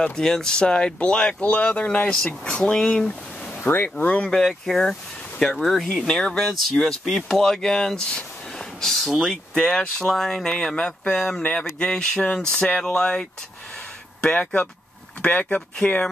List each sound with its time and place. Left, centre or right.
0.0 s speech: centre
3.5 s speech: left
4.3 s speech: centre
14.3 s speech: left